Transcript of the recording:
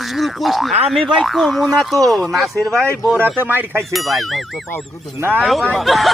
আমি ভাই কমু না তো, নাসির ভাই বোরাতে মাইর খাইছে ভাই। ভাই, তোর পাও দুটো ধরে। না ভাই।